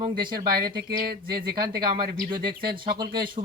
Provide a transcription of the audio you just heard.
এবং দেশের বাইরে থেকে যে যেখান থেকে আমার ভিডিও দেখছেন সকলকে।